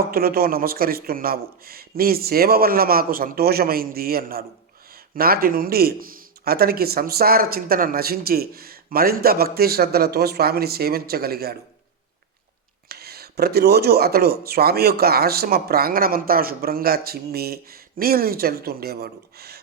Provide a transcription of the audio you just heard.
భక్తులతో నమస్కరిస్తున్నావు. నీ సేవ వల్ల మాకు సంతోషమైంది అన్నాడు. నాటి నుండి అతనికి సంసార చింతన నశించి మరింత భక్తి శ్రద్ధలతో స్వామిని సేవించగలిగాడు. ప్రతిరోజు అతడు స్వామి యొక్క ఆశ్రమ ప్రాంగణమంతా శుభ్రంగా చిమ్మి నీళ్లు చల్లుతుండేవాడు.